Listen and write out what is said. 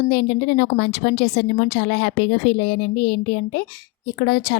ఏంటంటే నేను ఒక మంచి పని చేశానేమో అని చాలా హ్యాపీగా ఫీల్ అయ్యానండి. ఏంటి అంటే ఇక్కడ చాలా.